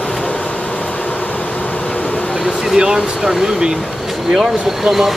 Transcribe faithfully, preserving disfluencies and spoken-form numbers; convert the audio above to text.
But you'll see the arms start moving. The arms will come up.